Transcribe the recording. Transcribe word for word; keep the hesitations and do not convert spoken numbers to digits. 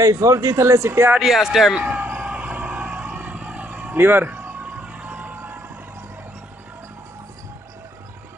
Full जी थले सिटिया जी इस time liver.